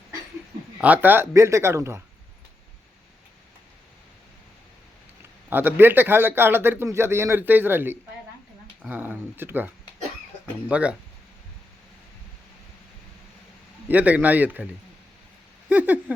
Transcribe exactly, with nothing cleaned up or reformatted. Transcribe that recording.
आता बेल्ट काढून ठेवा. आता बेल्ट खायला काढला तरी तुमची आता एनर्जी तेच राहिली. पायाला अंगठा लाव. हां, चिटका. हां, बघा, येते का नाही येत खाली?